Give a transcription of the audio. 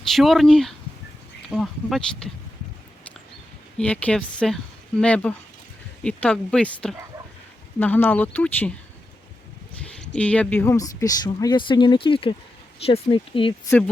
Чорні. О, бачите, яке все небо. І так швидко нагнало тучі. І я бігом спішу. А я сьогодні не тільки часник і цибулю.